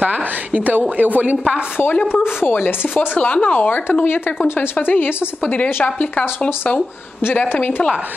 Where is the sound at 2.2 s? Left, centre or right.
Left.